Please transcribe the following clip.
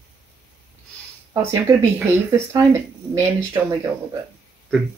Oh, see, I'm going to behave this time and manage to only get a little bit. Good.